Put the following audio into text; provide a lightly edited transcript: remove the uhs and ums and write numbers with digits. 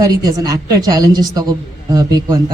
ರೀತಿ as an actor challenges ತಗೋಬೇಕು ಅಂತ.